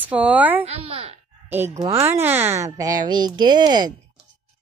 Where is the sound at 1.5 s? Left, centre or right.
Centre.